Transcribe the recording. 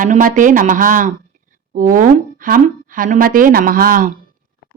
హనుమతే నమః. ఓం హం హనుమతే నమః.